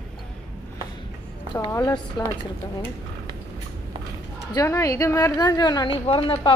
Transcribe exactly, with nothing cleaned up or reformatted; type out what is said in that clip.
டாலர்ஸ்லாம் வச்சுருக்காங்க. ஜோனா, இது மாதிரி தான் ஜோனா நீ பிறந்தப்ப.